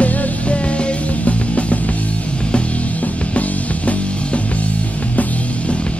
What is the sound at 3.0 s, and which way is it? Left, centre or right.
Music, left.